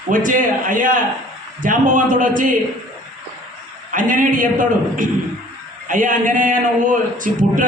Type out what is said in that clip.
వచ్చి అయ్యా జాంబవంతుడు వచ్చి ఆంజనేయుడు చెప్తాడు, అయ్యా ఆంజనేయ నువ్వు పుట్ట.